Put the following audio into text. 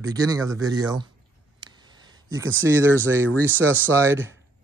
Beginning of the video, you can see there's a recessed side.